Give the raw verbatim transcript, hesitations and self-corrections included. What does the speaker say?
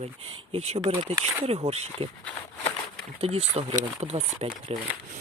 Якщо берете чотири горщики, тоді сто гривень, по двадцять п'ять гривень.